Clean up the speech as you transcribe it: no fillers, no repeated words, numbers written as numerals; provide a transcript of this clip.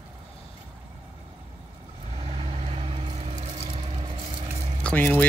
Clean wheel.